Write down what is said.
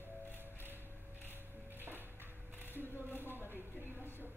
中道の方まで行ってみましょう。